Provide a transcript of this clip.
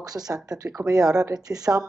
Också sagt att vi kommer göra det tillsammans.